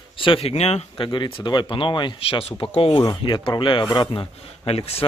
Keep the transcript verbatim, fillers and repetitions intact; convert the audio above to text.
Все фигня, как говорится, давай по новой. Сейчас упаковываю и отправляю обратно Алекса.